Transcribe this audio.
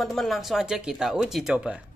Teman-teman, langsung aja kita uji coba.